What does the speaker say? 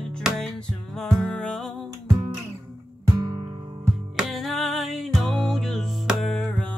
Rain tomorrow, and I know just where.